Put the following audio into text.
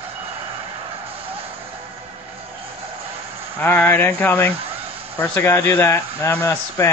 Alright, incoming. First I gotta do that, then I'm gonna spam.